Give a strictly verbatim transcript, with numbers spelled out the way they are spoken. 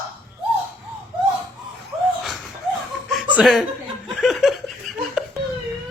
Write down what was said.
Sir.